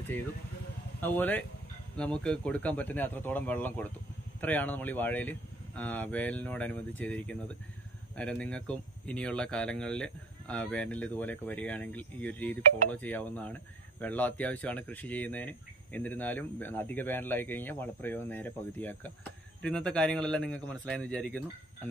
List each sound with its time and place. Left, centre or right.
1.0 s speech: centre